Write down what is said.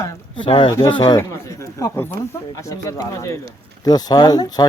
6, 6। কখন বলেন তো? 2006 6।